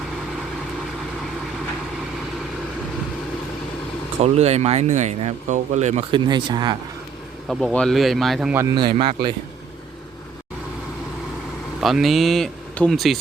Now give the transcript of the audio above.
เขาเลื่อยไม้เหนื่อยนะครับเขาก็เลยมาขึ้นให้ช้า เขาบอกว่าเลื่อยไม้ทั้งวันเหนื่อยมากเลย ตอนนี้ทุ่ม